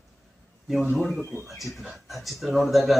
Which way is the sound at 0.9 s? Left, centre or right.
Centre.